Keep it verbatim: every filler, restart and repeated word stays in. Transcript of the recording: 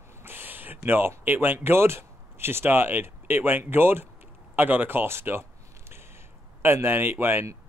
No, it went good. She started. It went good. I got a Costa. And then it went.